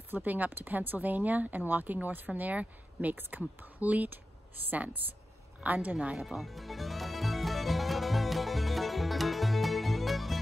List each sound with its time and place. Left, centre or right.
0.1 s speech: right
6.1 s music: centre